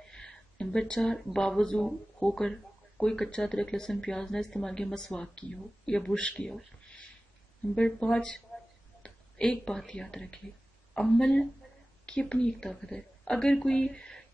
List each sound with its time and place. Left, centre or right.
0.1 s a sound: centre
1.1 s speech: centre
7.7 s speech: left
9.0 s a sound: centre
9.8 s speech: centre
12.6 s speech: centre